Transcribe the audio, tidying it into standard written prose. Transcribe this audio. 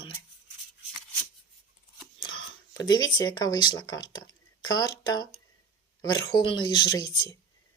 Подивіться, яка вийшла карта. Карта Верховної Жриці.